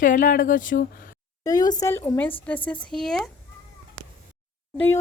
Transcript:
ఎలా అడగచ్చు? Do you sell women's dresses here? Do you